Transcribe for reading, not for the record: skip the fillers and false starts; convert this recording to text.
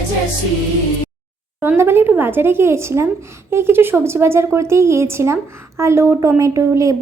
সন্ধ্যাবেলা একটু বাজারে গিয়েছিলাম, এই কিছু সবজি বাজার করতেই গিয়েছিলাম। আলু, টমেটো, লেবু।